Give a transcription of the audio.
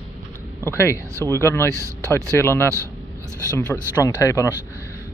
Okay, so we've got a nice tight seal on that, some strong tape on it.